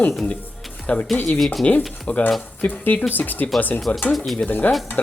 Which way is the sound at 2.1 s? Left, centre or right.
Left.